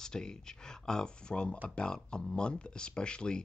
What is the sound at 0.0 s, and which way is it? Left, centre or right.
Speech, centre.